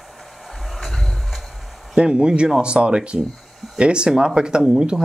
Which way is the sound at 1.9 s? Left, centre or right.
Right.